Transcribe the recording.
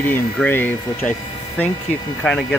Engrave, which I think you can kind of get.